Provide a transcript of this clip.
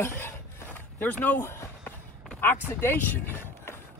There's no oxidation.